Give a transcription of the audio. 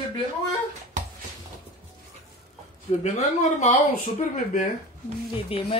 Bebê não é. Bebê não é normal, é um super bebê. Um bebê.